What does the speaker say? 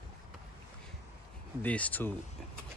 This tube.